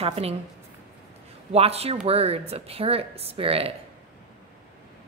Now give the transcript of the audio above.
Happening. Watch your words, a parrot spirit.